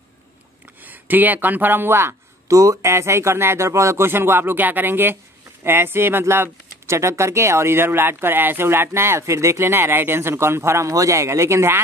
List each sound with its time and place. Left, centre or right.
0.8 s speech: right
2.4 s speech: right
2.8 s speech: right